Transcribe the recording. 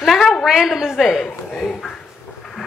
Now, how random is that? Hey.